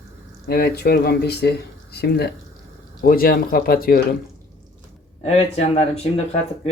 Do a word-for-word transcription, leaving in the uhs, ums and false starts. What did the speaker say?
Evet, çorbam pişti. Şimdi ocağımı kapatıyorum. Evet canlarım, şimdi katıp.